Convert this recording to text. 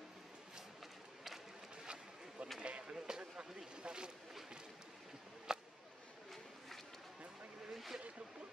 ប៉ុន្តែរឿងនេះថាមិនរឿងជាតិអីធ្វើពុត។